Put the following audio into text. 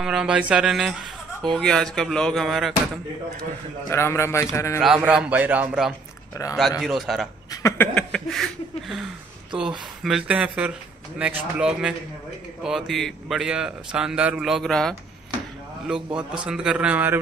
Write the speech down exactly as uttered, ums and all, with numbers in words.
राम राम भाई सारे ने, हो गया आज का ब्लॉग हमारा खत्म। राम राम भाई सारे ने। राम राम भाई, राम राम। राम राजी रो सारा। तो मिलते हैं फिर नेक्स्ट ब्लॉग में। बहुत ही बढ़िया शानदार ब्लॉग रहा, लोग बहुत पसंद कर रहे हैं हमारे।